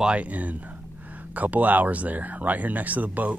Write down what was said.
Bite in a couple hours there, right here next to the boat.